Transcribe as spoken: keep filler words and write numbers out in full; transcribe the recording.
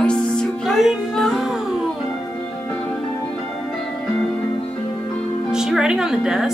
So I know. Is she writing on the desk?